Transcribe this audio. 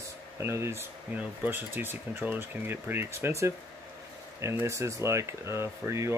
I know these, you know, brushless DC controllers can get pretty expensive, and this is like for you.